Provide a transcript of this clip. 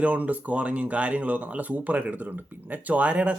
Ground സ്കോറിങ്ങും കാര്യങ്ങളും ഒക്കെ നല്ല സൂപ്പറായിട്ട് എടുത്തിട്ടുണ്ട്. പിന്നെ ചോരയുടെ.